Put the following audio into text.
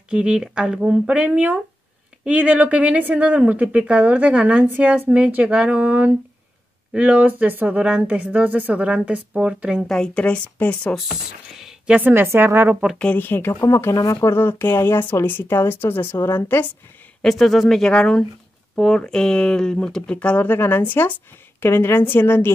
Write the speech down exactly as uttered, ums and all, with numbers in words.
Adquirir algún premio. Y de lo que viene siendo del multiplicador de ganancias, me llegaron los desodorantes, dos desodorantes por treinta y tres pesos. Ya se me hacía raro porque dije, yo como que no me acuerdo que haya solicitado estos desodorantes. Estos dos me llegaron por el multiplicador de ganancias, que vendrían siendo en